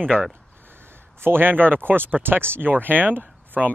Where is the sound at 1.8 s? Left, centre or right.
Right.